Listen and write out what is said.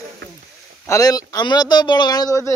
আরে আমরা তো বড় গাড়ি।